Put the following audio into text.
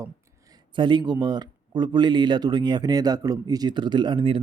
സലീം കുമാർ, കുളപ്പുള്ളി ലീല തുടങ്ങിയ അഭിനേതാക്കളും ഈ ചിത്രത്തിൽ അണിനിരന്നു.